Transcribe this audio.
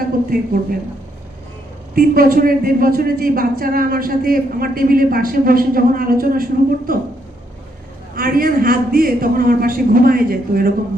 কোত্থেকে করবেন? 3 বছরের 1.5 বছরের যে বাচ্চারা আমার সাথে আমার টেবিলে পাশে বসে যখন আলোচনা শুরু করতো, আরিয়ান হাত দিয়ে তখন আমার পাশে ঘুমায় যেত, এরকম।